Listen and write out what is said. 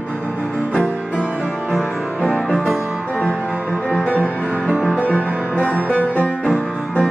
(no speech)